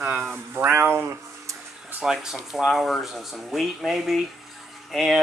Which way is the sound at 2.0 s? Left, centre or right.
Centre.